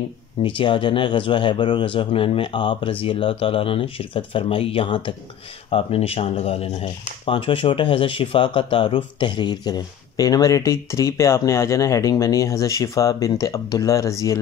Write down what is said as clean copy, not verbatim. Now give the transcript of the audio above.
नीचे आ जाना है। ग़ज़वा खैबर और ग़ज़वा हुनैन में आप रज़ी अल्लाह तआला ने शिरकत फरमाई, यहाँ तक आपने निशान लगा लेना है। पांचवा शॉर्ट है हज़रत शिफ़ा का तारुफ़ तहरीर करें। पेज नंबर 83 पे आपने आ जाना है। हेडिंग बनी है हज़रत शिफ़ा बिनत अब्दुल्ला रज़ी।